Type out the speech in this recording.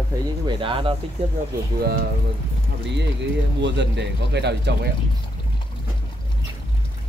Thấy những cái bể đá nó kích thước nó vừa vừa hợp lý thì cứ mua dần để có cây nào thì trồng ấy ạ.